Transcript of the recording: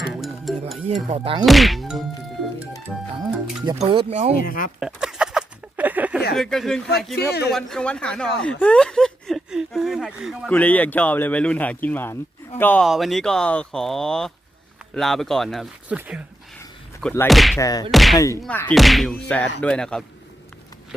มีอะไรเป่าตังค์ ตังค์อย่าเปิดไม่เอา นี่นะครับ กลางคืนหากินครับกลางวันหานอน กลางคืนหากินกลางวัน กูเลยอยากชอบเลยวัยรุ่นหากินหมาน ก็วันนี้ก็ขอ ลาไปก่อนนะครับ กดไลค์กดแชร์ให้กิมนิวแซดด้วยนะครับ